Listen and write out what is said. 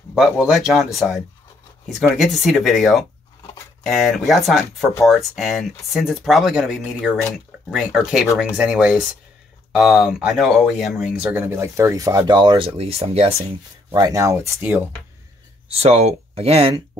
But we'll let John decide. He's going to get to see the video. And we got time for parts. And since it's probably going to be meteor ring or caber rings anyways, I know OEM rings are going to be like $35 at least, I'm guessing, right now with steel. So, again,